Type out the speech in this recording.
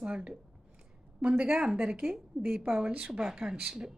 World. ముందుగా అందరికీ దీపావళి శుభాకాంక్షలు.